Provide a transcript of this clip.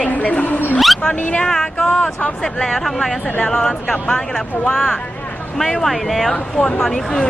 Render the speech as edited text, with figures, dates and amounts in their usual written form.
เลยจ้ะตอนนี้นะคะก็ช็อปเสร็จแล้วทำอะไรกันเสร็จแล้วเราจะกลับบ้านกันแล้วเพราะว่า ไม่ไหวแล้วทุกคนตอนนี้คือ